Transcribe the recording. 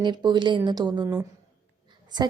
പൂവിൽ എന്ന് തോന്നുന്നു.